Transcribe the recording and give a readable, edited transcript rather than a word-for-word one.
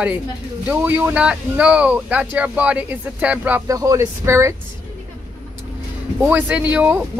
Do you not know that your body is the temple of the Holy Spirit, who is in you,